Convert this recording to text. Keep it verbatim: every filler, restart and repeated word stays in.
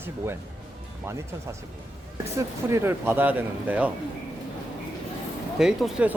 사십오 엔, 만 이천사십오. Tax free를 받아야 되는데요. 데이토스에서.